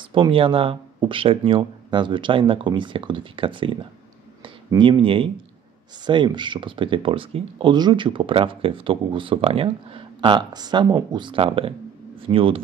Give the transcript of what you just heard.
Wspomniana uprzednio Nadzwyczajna Komisja Kodyfikacyjna. Niemniej Sejm Rzeczypospolitej Polskiej odrzucił poprawkę w toku głosowania, a samą ustawę w dniu